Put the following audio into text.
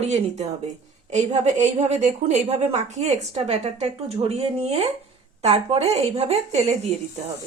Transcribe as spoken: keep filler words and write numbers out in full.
ঝরিয়ে নিতে হবে। এইভাবে এইভাবে দেখুন, এইভাবে মাখিয়ে এক্সট্রা ব্যাটারটা একটু ঝরিয়ে নিয়ে তারপরে এইভাবে তেলে দিয়ে দিতে হবে।